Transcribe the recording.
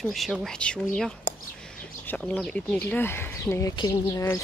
نتمشى واحد شوية ان شاء الله بإذن الله. هنايا كاين.